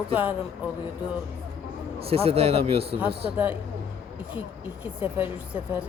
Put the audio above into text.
Çok ağrım oluyordu. Sese dayanamıyorsunuz. Haftada iki sefer, üç sefer.